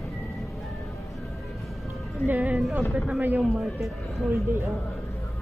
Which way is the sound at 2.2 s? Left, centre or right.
Right.